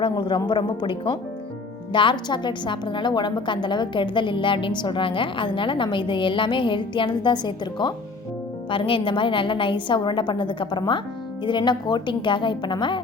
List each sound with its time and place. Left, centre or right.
0.0 s a woman's voice: left
8.7 s a woman's voice: left
11.4 s a woman's voice: left